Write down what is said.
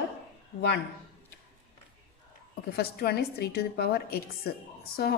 1. Okay, first one is 3 to the power x. So